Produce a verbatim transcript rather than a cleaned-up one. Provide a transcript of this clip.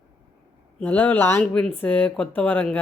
நல்லா long beans, கொத்தவரங்காய்.